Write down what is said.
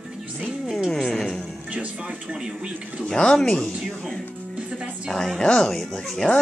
And you save 50%. Just $5.20 a week. Yummy. To your home. The best deal I know, it looks yummy.